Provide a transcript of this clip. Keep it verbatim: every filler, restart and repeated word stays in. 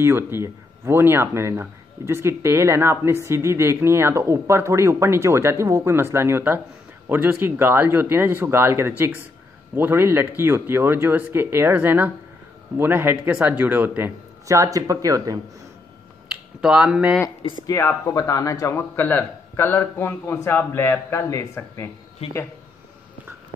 होती है, वो नहीं आपने लेना। जो इसकी टेल है ना, आपने सीधी देखनी है, या तो ऊपर थोड़ी ऊपर नीचे हो जाती है, वो कोई मसला नहीं होता। और जो इसकी गाल जो होती है ना, जिसको गाल कहते हैं, चिक्स, वो थोड़ी लटकी होती है। और जो इसके एयर्स हैं ना, वो ना हेड के साथ जुड़े होते हैं, चार चिपक के होते हैं। तो आप मैं इसके आपको बताना चाहूँगा कलर, कलर कौन कौन से आप लैब का ले सकते हैं, ठीक है।